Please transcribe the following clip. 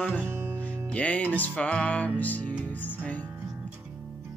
You ain't as far as you think.